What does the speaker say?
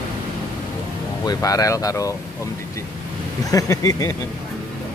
Kuwi Farel karo Om Didi.